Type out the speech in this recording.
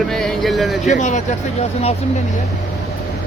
Engellenecek. Kim alacaksa gelsin alsın beni ya.